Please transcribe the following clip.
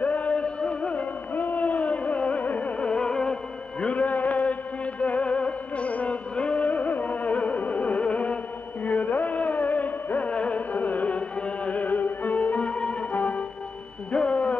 Sızı, yürekte sızı, yürekte sızı.